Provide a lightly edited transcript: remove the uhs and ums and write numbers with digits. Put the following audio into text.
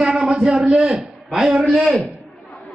मान्छेहरूले, भाइहरूले।